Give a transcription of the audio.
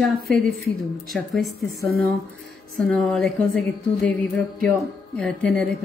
Fede e fiducia, queste sono le cose che tu devi proprio tenere.